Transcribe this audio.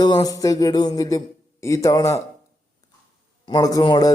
മാസത്തെ ഗഡുവെങ്കിലും ഈ തവണ മുടക്കം കൂടാതെ.